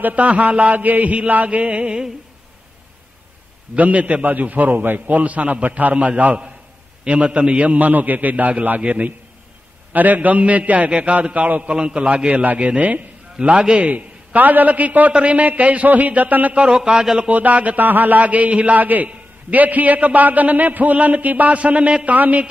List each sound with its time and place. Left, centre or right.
0.0 s a man's voice: right
3.7 s a man's voice: right
11.7 s a man's voice: right
13.8 s a man's voice: right; by 17.1 s centre
17.2 s a man's voice: right